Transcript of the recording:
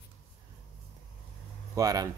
40.